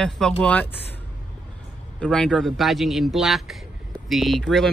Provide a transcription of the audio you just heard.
Foglights, the Range Rover badging in black, the grille.